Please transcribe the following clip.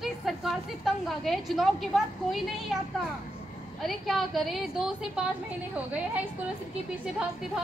तो इस सरकार से तंग आ गए, चुनाव के बाद कोई नहीं आता। अरे क्या करें, 2 से 5 महीने हो गए हैं स्कॉलरशिप के पीछे भागते।